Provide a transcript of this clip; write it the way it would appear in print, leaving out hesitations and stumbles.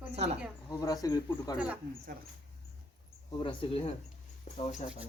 चला. होबरा सगळे फोटो काढूया. चला. होबरा सगळे. हां. तवा.